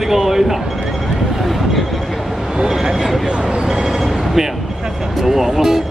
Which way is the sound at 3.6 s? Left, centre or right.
Centre.